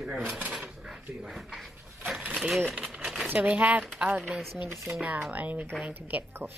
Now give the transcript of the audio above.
You very much. See you later. So we have Alvin's medicine now and we're going to get coffee.